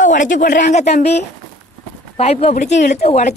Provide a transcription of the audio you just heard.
உடச்சி போடுறாங்க தம்பி. பைப்பை பிடிச்சி இழுத்து உடச்சி.